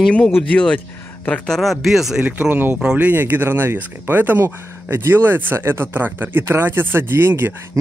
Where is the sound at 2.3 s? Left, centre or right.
Right.